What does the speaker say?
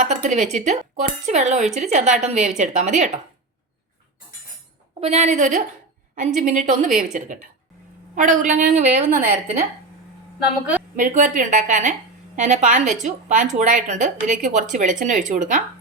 പാത്രത്തിൽ വെച്ചിട്ട് കുറച്ച് വെള്ളം ഒഴിച്ചിട്ട് ചെറുതായിട്ടൊന്ന് വേവിച്ചെടുത്താൽ മതി കേട്ടോ. അപ്പോൾ ഞാനിതൊരു 5 മിനിറ്റ് ഒന്ന് വേവിച്ചെടുക്കട്ടെ. അവിടെ ഉരുളൻകിഴങ്ങ് വേവുന്ന നേരത്തിന് നമുക്ക് മെഴുക്കുവരട്ടി ഉണ്ടാക്കാൻ ഞാൻ പാൻ വെച്ചു. പാൻ ചൂടായിട്ടുണ്ട്. ഇതിലേക്ക് കുറച്ച് വെളിച്ചെണ്ണ ഒഴിച്ചു കൊടുക്കാം.